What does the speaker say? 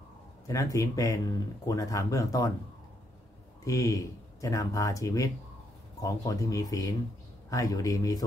ฉะนั้นศีลเป็นคุณธรรมเบื้องต้น ที่จะนำพาชีวิตของคนที่มีศีลให้อยู่ดีมีสุข